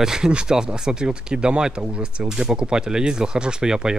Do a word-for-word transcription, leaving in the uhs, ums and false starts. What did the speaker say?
Недавно смотрел такие дома, это ужас целый. Для покупателя ездил, хорошо, что я поехал.